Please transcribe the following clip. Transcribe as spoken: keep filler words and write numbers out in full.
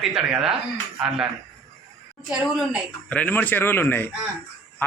ఇస్తాడు కదా అట్లా అని. చెరువులు ఉన్నాయి. రెండు మూడు చెరువులు ఉన్నాయి. ఆ.